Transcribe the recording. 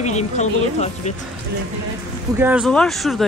Bileyim, kalabalığı takip et. Bu gerzolar şurada.